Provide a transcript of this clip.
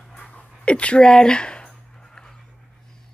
It's red.